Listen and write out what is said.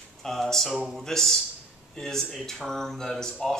So this is a term that is often